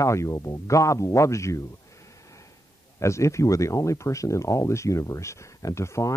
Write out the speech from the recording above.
Valuable. God loves you. As if you were the only person in all this universe, and to find